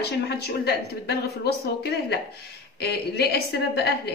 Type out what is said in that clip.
عشان ما حدش يقول ده انت بتبالغي في الوصفة وكده، لا. ليه السبب بقى؟